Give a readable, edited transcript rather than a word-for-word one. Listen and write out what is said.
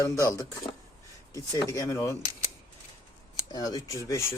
Aldık. Gitseydik emin olun en az 300-500.